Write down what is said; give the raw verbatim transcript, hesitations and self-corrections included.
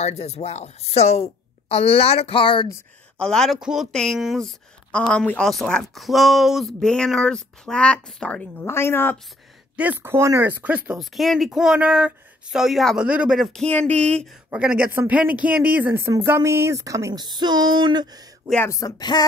As well. So a lot of cards, a lot of cool things. Um, we also have clothes, banners, plaques, starting lineups. This corner is Crystal's Candy Corner. So you have a little bit of candy. We're gonna get some penny candies and some gummies coming soon. We have some pets.